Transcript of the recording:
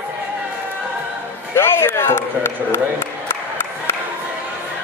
There you go. Full turn to the ring.